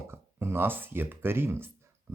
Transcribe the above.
У нас є така рівність.